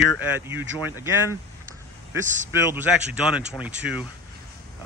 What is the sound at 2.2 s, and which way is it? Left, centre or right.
Speech, right.